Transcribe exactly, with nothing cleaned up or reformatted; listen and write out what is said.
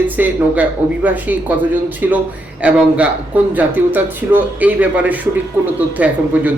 নৌকায় অভিবাসী কতজন ছিল এবং কোন জাতীয়তা ছিল, এই ব্যাপারে সঠিক কোনো তথ্য এখন পর্যন্ত।